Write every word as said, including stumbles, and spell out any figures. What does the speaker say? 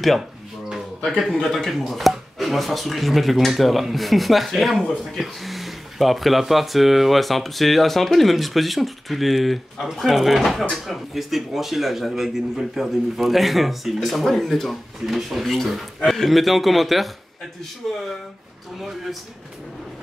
Perdre. T'inquiète, mon gars, t'inquiète, mon reuf. On va se faire sourire. Je vais mettre le commentaire là. C'est rien, mon reuf, t'inquiète. Bah, après l'appart, euh, ouais, c'est un peu, c'est, ah, c'est un peu les mêmes dispositions, tous, tous les. À peu près, en vrai. À peu près, à peu près. Restez branchés là, j'arrive avec des nouvelles paires deux mille vingt-deux. C'est méchant. Ça me va les lunettes, hein. C'est méchant de ouf. Mettez en commentaire. Eh, t'es chaud, euh, tournoi U F C?